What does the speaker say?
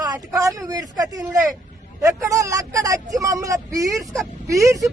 అధికారులు వీడ్చుక తినుడే. ఎక్కడో లక్కడ వచ్చి మమ్మల్ని పీర్చి.